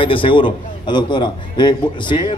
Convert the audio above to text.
De seguro, la doctora. Sí.